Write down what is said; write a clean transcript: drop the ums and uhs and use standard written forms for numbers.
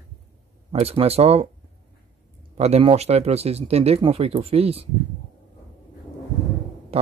Mas como é só para demonstrar para vocês entenderem como foi que eu fiz. Tá.